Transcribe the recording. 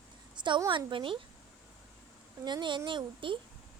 Stove on பண்ணி கொஞ்சம் வந்து எண்ணெய் ஊற்றி.